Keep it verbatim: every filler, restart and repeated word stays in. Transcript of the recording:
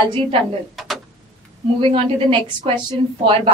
Baljeet Tandal. Moving on to the next question for.